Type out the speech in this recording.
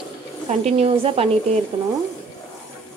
கண்டினியூஸாக பண்ணிகிட்டே இருக்கணும்.